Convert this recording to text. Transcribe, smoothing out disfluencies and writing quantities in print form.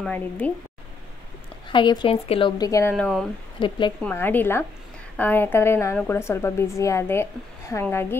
ಮಾಡಿದ್ವಿ. ಹಾಗೆ ಫ್ರೆಂಡ್ಸ್, ಕೆಲವೊಬ್ಬರಿಗೆ ನಾನು ರಿಪ್ಲೈ ಮಾಡಿಲ್ಲ, ಯಾಕಂದರೆ ನಾನು ಕೂಡ ಸ್ವಲ್ಪ ಬ್ಯುಸಿ ಆದೆ, ಹಾಗಾಗಿ.